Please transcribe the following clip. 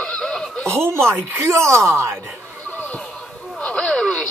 Oh my god!